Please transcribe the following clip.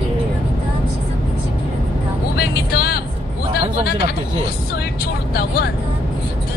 500m 앞 오다 보나 나도 헛설 졸었다 원.